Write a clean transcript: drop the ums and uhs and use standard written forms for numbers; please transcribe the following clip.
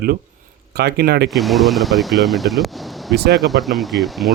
కాకినాడకి 310 కిలోమీటర్లు, విశాఖపట్నంకి.